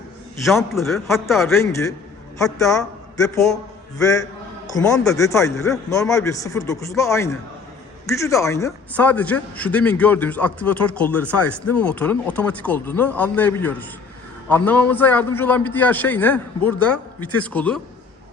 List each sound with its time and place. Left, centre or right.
0.4 s a man's voice: centre
11.3 s speech: left
11.7 s a man's voice: centre